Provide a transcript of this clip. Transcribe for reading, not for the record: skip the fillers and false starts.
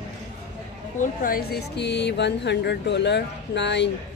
Full price इसकी $100 9।